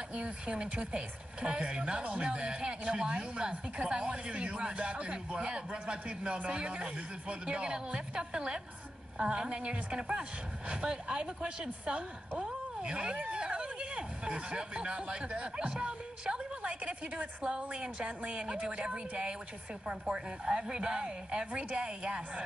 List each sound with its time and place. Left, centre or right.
0.1 s speech: right